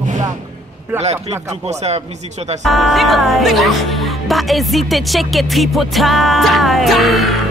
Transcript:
Black Cliff di konsa mizik sot a Pa ezite tcheke tripotay.